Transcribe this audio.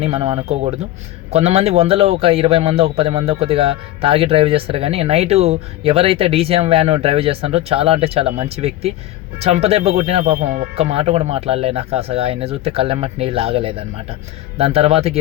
మనం అనుకోకూడదు. కొంతమంది 100లో ఒక 20 మంది, ఒక 10 మంది కొద్దిగా తాగి డ్రైవ్ చేస్తారు. కానీ నైటు ఎవరైతే DCM van drive చేస్తారో చాలా అంటే చాలా మంచి వ్యక్తి. చంపదెబ్బ కొట్టినా పాపం ఒక్క మాట కూడా మాట్లాడలే. నాకు అసలు ఆయన చూస్తే కళ్ళెమ్మటి నీళ్ళు ఆగలేదన్నమాట. దాని తర్వాత.